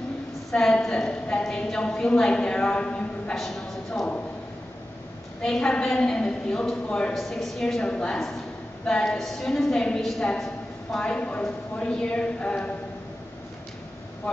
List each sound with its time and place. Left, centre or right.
0.5 s a woman's voice: centre
5.4 s a woman's voice: centre